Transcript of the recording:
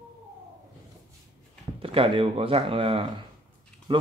Tất cả đều có dạng là.